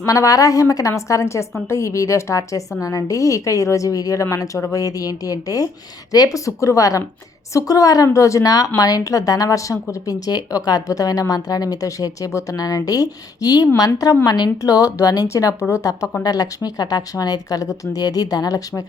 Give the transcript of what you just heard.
మన వారాహ్యమ్మకి నమస్కారం చేసుకుంటూ ఈ వీడియో స్టార్ట్ చేస్తున్నానండి. ఇక ఈరోజు వీడియోలో మనం చూడబోయేది ఏంటి అంటే, రేపు శుక్రవారం రోజున మన ఇంట్లో ధనవర్షం కురిపించే ఒక అద్భుతమైన మంత్రాన్ని మీతో షేర్ చేయబోతున్నానండి. ఈ మంత్రం మన ఇంట్లో ధ్వనించినప్పుడు తప్పకుండా లక్ష్మీ కటాక్షం అనేది కలుగుతుంది. అది ధనలక్ష్మి.